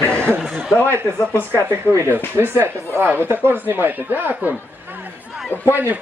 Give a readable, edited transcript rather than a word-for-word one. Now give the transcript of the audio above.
Давайте запускати хвилю. Присядьте. А, ви також знімаєте. Дякую. Пані.